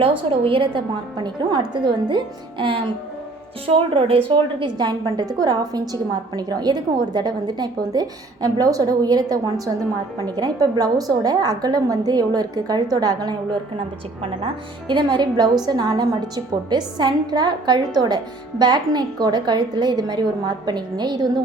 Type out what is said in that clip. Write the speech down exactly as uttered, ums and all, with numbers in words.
ப்ளவுஸோட உயரத்தை மார்க் பண்ணிக்கிறோம். அடுத்தது வந்து ஷோல்டரோட ஷோல்டருக்கு ஜாயின் பண்ணுறதுக்கு ஒரு ஆஃப் இன்ச்சுக்கு மார்க் பண்ணிக்கிறோம். எதுக்கும் ஒரு தடவை வந்துட்டு நான் இப்போ வந்து ப்ளவுஸோட உயரத்தை ஒன்ஸ் வந்து மார்க் பண்ணிக்கிறேன். இப்போ ப்ளவுஸோட அகலம் வந்து எவ்வளோ இருக்குது, கழுத்தோட அகலம் எவ்வளோ இருக்குன்னு நம்ம செக் பண்ணலாம். இதே மாதிரி ப்ளவுஸை நாலாக மடித்து போட்டு சென்டராக கழுத்தோட பேக் நெக்கோட கழுத்தில் இது மாதிரி ஒரு மார்க் பண்ணிக்கோங்க. இது வந்து.